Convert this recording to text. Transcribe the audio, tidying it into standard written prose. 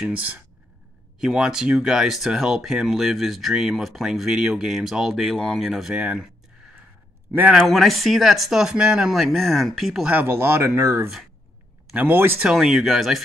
He wants you guys to help him live his dream of playing video games all day long in a van. Man, when I see that stuff, man, I'm like, man, people have a lot of nerve. I'm always telling you guys, I